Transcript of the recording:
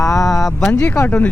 Bungee cart ఉంది.